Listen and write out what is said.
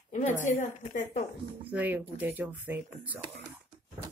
有没有切到它在动？所以蝴蝶就飞不走了。